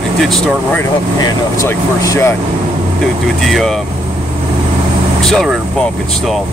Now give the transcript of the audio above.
It did start right up, and it's like first shot with the accelerator pump installed.